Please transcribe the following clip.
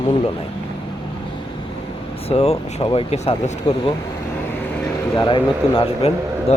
মূল্য নাই। সো সবাইকে সাজেস্ট করব, যারাই নতুন আসবেন।